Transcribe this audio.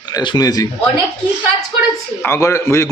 শুনেছি। অনেক কি কাজ করেছে? আমার ওই।